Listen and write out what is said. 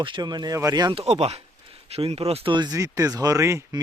Ще в мене є варіант, опа, що він просто звідти згори.